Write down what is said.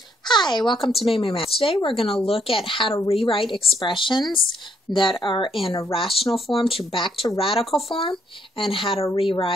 Hi, welcome to MooMoo Math. Today we're going to look at how to rewrite expressions that are in a rational form to back to radical form, and how to rewrite